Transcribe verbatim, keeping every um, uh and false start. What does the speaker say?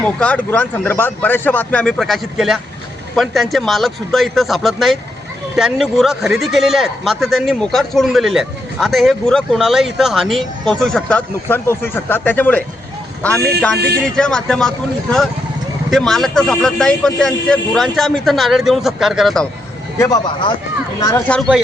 मोकाट गुरांसंदर्भात बऱ्याचशा बातम्या आम्ही प्रकाशित केल्या, पण त्यांचे मालकसुद्धा इथं सापडत नाहीत. त्यांनी गुरं खरेदी केलेली आहेत, मात्र त्यांनी मोकाट सोडून दिलेले आहेत. आता हे गुरं कोणालाही इथं हानी पोहोचवू शकतात, नुकसान पोहोचवू शकतात. त्याच्यामुळे आम्ही गांधीगिरीच्या माध्यमातून इथं ते मालक तर सापडत नाही, पण त्यांचे गुरांच्या आम्ही इथं नारळ देऊन सत्कार करत आहोत. हे बाबा, हा नारळ शाहरुख.